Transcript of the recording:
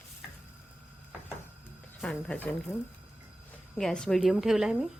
छान भाजून घेऊन गॅस मिडियम ठेवला आहे मी.